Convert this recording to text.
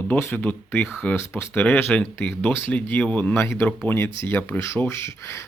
Досвіду, тих спостережень, тих дослідів на гідропоніці я прийшов.